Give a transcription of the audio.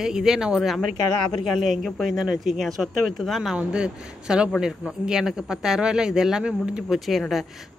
இதே நான் ஒரு அமெரிக்காவில் ஆப்பிரிக்காவில் எங்கேயோ போயிருந்தேன்னு வச்சுக்கோங்க, சொத்தை விற்று தான் நான் வந்து செலவு பண்ணியிருக்கணும். இங்கே எனக்கு 10,000 ரூபாயில இது எல்லாமே முடிஞ்சு போச்சு. என்னோடய.